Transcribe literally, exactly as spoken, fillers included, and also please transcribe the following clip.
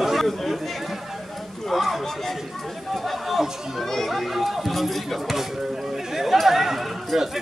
Počkej, no.